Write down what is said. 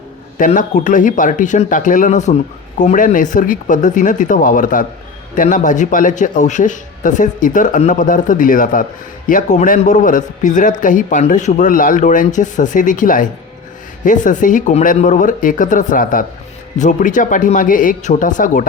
त्यांना कुठलंही पार्टिशन टाकलेलं नसून कोंबड्या नैसर्गिक पद्धतीनं तिथं वावरतात. त्यांना भाजीपाल्याचे अवशेष तसेच इतर अन्नपदार्थ दिले जातात. या कोंबड्यांबरोबरच पिंजऱ्यात काही पांढरे शुभ्र लाल डोळ्यांचे ससे देखील आहेत. हे ससेही कोंबड्यांबरोबर एकत्रच राहतात. झोपडीच्या पाठीमागे एक छोटासा गोठा.